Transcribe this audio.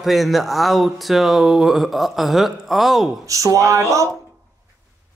In de auto. Oh. Swipe up.